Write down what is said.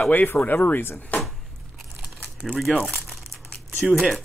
Way for whatever reason. Here we go. 2 hits.